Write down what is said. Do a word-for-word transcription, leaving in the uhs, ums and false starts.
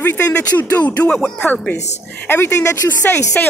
Everything that you do, do it with purpose. Everything that you say, say it.